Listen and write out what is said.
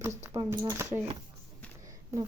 Приступаємо до нашої.